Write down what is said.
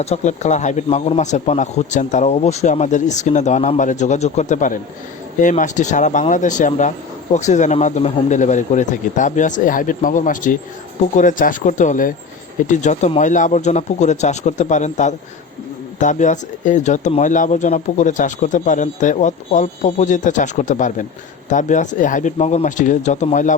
Chocolate colour hybrid মাগুর মাছের পোনা খুঁজছেন, তারা অবশ্যই আমাদের স্ক্রিনে দেওয়া নাম্বারে যোগাযোগ করতে পারেন। এই মাছটি সারা বাংলাদেশে আমরা অক্সিজেনের মাধ্যমে হোম ডেলিভারি করে থাকি। তা বিয়াস, এই হাইব্রিড মাগুর মাছটি পুকুরে চাষ করতে হলে এটি যত ময়লা আবর্জনা পুকুরে চাষ করতে পারেন তা বিয়াস, এই যত ময়লা আবর্জনা পুকুরে চাষ করতে পারেন তা অল্প পুঁজিতে চাষ করতে পারবেন। তা বিয়াস, এই হাইব্রিড মাগুর মাছটিকে যত ময়লা